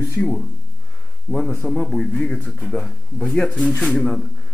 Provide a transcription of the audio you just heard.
Силу, ванна сама будет двигаться туда. Бояться ничего не надо.